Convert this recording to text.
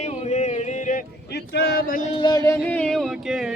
ನೀವು ಹೇಳಿರೆ, ಇತ್ತ ಬಲ್ಲಡೆ ನೀವು ಕೇಳಿ.